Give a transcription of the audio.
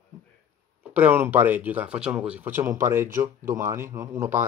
Speriamo in un pareggio, dai, facciamo così, facciamo un pareggio domani, no? Uno pari.